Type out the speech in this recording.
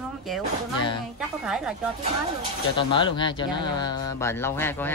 Không chịu, tôi nói chắc có thể là cho chiếc mới luôn. Cho tôn mới luôn ha, cho nó bền lâu ha cô ha.